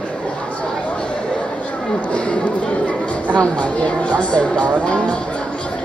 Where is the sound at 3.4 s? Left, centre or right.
Left.